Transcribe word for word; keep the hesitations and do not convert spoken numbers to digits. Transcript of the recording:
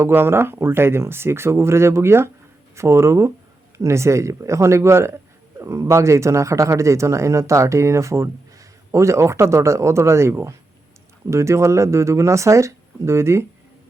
ওগু আমরা উল্টাই দিব। সিক্স ওগু উপরে যাব গিয়া, ফোর ওগু নিচে আই যাব। এখন এগুয়ার বাঘ যাইতো না, খাটাখাটি যাইতো না। এনে থার্টিন, এনে ফোর, ও যে একটা দটা অতটা যাইব। দুই দি করলে দুই দুগুণা চার, দুই দি।